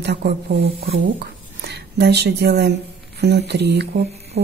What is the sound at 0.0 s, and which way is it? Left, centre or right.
Speech, right.